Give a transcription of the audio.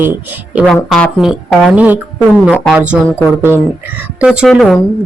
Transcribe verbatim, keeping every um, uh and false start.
এবং আপনি অনেক পুণ্য অর্জন করবেন। তো চলুন।